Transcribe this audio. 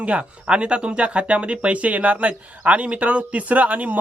घ्या, अन्यथा तुमच्या खात्यामध्ये पैसे येणार नाहीत. आणि मित्रांनो, तिसरं आणि